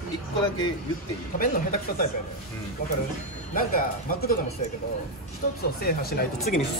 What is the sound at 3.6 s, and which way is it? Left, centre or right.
Speech, left.